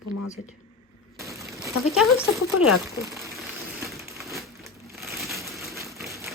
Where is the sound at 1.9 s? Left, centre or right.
Centre.